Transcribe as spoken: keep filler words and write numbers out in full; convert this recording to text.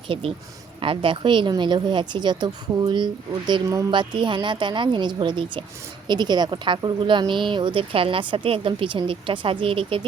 দিই। আর দেখো এলোমেলো হয়ে আছে যত ফুল, ওদের মোমবাতি হ্যানা ত্যানা জিনিস ভরে দিয়েছে। এদিকে দেখো ঠাকুরগুলো আমি ওদের খেলনার সাথে একদম পিছন দিকটা সাজিয়ে রেখে দিই।